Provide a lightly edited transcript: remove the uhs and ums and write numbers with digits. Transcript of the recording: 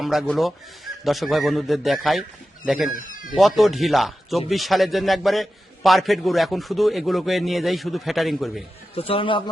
চামড়াগুলো দর্শক ভাই বন্ধুদের দেখাই, দেখেন কত ঢিলা। 24 সালের জন্য একবারে পারফেক্ট গরু। এখন শুধু এগুলোকে নিয়ে যাই, শুধু ফ্যাটারিং করবে। তো চলেন।